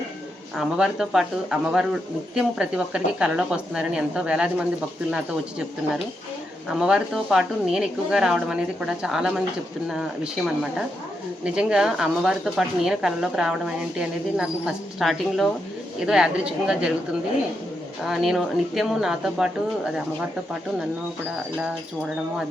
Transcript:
అమ్మవారితో పాటు అమ్మవారు నిత్యం ప్రతి ఒక్కరికి కలలోకి వస్తున్నారని ఎంతో వేలాది మంది భక్తులు నాతో వచ్చి చెప్తున్నారు. అమ్మవారితో పాటు నేను ఎక్కువగా రావడం అనేది కూడా చాలామంది చెప్తున్న విషయం అనమాట. నిజంగా అమ్మవారితో పాటు నేను కళలోకి రావడం ఏంటి అనేది నాకు ఫస్ట్ స్టార్టింగ్లో ఏదో యాదృచ్ఛికంగా జరుగుతుంది. నేను నిత్యము నాతో పాటు అది అమ్మవారితో పాటు నన్ను కూడా ఇలా చూడడము అది.